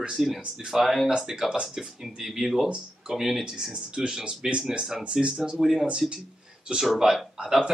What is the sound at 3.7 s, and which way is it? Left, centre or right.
Speech, centre.